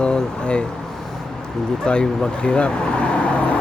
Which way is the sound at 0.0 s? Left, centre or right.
Left.